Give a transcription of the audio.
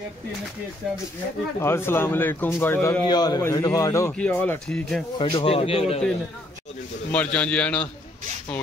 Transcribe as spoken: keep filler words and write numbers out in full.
تن کیساں دتیاں اک۔ السلام علیکم قاری صاحب، کی حال ہے؟ فٹ پھاٹ ہو؟ کی حال ہے؟ ٹھیک ہے۔ فٹ پھاٹ۔ اک، دو، تن۔ مرچاں جی ہے نا۔